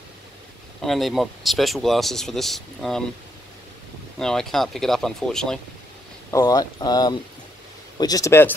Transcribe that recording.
I'm going to need my special glasses for this. No, I can't pick it up, unfortunately. Alright, we're just about to